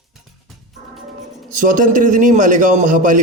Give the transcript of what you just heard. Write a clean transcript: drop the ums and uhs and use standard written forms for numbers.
स्वातंत्र्यदिनी मालेगाव महापालिका.